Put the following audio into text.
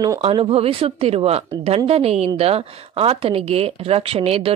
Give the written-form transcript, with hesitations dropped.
ಅನುಭವಿಸುತ್ತಿರುವ ದಂಡನೆಯಿಂದ ಆತನಿಗೆ ರಕ್ಷಣೆ.